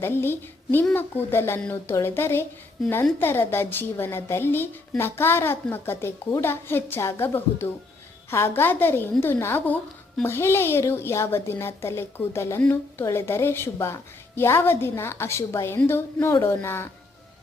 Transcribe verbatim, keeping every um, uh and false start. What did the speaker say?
ದಲ್ಲಿ ನಿಮ್ಮ ಕೂದಲನ್ನು ತೊಳೆದರೆ ನಂತರದ ಜೀವನದಲ್ಲಿ ನಕಾರಾತ್ಮಕತೆ ಕೂಡ ಹೆಚ್ಚಾಗಬಹುದು. ಹಾಗಾದರೆ ಇಂದು ನಾವು ಮಹಿಳೆಯರು ಯಾವ ದಿನ ತಲೆ ಕೂದಲನ್ನು ತೊಳೆದರೆ ಶುಭ, ಯಾವ ದಿನ ಅಶುಭ ಎಂದು ನೋಡೋಣ.